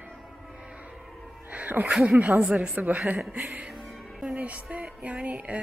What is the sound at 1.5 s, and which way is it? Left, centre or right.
Speech, right.